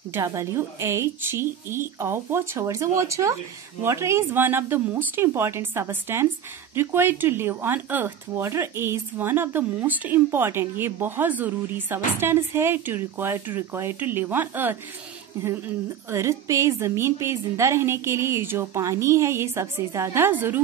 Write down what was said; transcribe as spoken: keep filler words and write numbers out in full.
W A T E R, water. What is a water? Water is one of the most important substance required to live on earth. Water is one of the most important, ये बहुत ज़रूरी substance है to require to require to live on earth. Earth पे, ज़मीन पे जिंदा रहने के लिए ये जो पानी है ये सबसे ज़्यादा ज़रूरी।